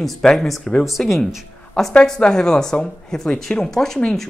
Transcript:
Specman escreveu o seguinte: aspectos da revelação refletiram fortemente.